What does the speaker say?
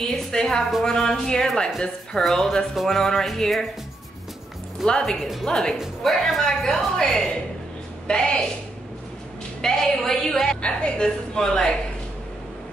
They have going on here, like this pearl that's going on right here. Loving it, loving it. Where am I going? Babe, babe, where you at? I think this is more like